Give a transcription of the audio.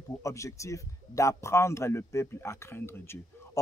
Pour objectif d'apprendre le peuple à craindre Dieu.